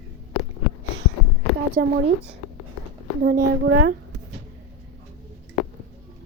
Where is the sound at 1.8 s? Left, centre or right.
Right.